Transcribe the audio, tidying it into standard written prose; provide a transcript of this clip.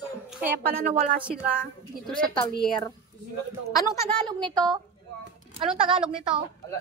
Kaya pala nawala sila dito sa talyer. Anong Tagalog nito? Anong Tagalog nito?